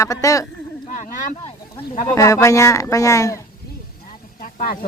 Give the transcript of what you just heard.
ป้าเตอ ป้างาม เออ ป้าใหญ่ ป้าใหญ่ ป้า